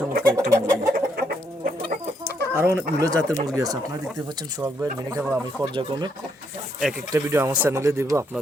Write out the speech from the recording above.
চমৎকার একটা মুরগি। আরও অনেকগুলো জাতের মুরগি আছে, আপনারা দেখতে পাচ্ছেন সোহাগ ভাইয়ের মিনি খাবার। আমি পর্যায়ক্রমে এক একটা ভিডিও আমার চ্যানেলে দেবো আপনার।